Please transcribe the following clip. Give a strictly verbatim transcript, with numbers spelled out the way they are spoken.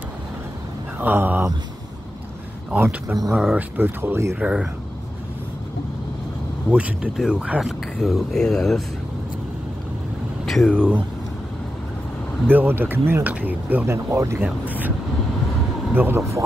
Um, entrepreneur, spiritual leader, wishes to do, has to do is to build a community, build an audience, build a following.